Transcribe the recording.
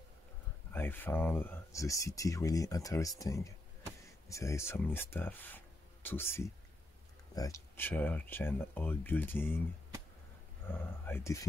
I found the city really interesting. There is so many stuff to see, like church and old building. I definitely.